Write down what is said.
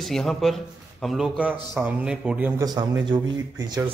यहाँ पर हम लोग का सामने पोडियम के सामने जो भी फीचर्स।